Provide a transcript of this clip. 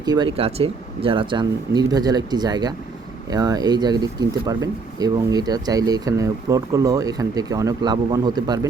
একেবারে কাছে। যারা চান নির্ভেজাল একটি জায়গা, এই জায়গাটি কিনতে পারবেন এবং এটা চাইলে এখানে প্লট করলেও এখান থেকে অনেক লাভবান হতে পারবেন।